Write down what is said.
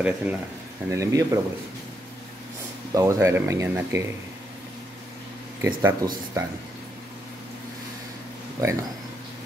En el envío, pero pues vamos a ver mañana qué estatus están. Bueno.